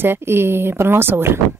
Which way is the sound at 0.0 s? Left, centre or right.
Right.